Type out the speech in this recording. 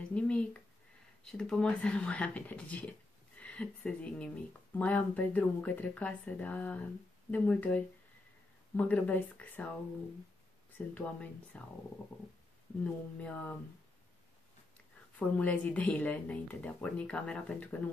Nimic și după masă nu mai am energie să zic nimic. Mai am pe drumul către casă, dar de multe ori mă grăbesc sau sunt oameni sau nu-mi formulez ideile înainte de a porni camera, pentru că nu.